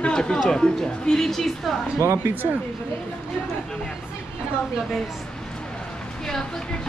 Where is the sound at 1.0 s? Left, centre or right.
Centre.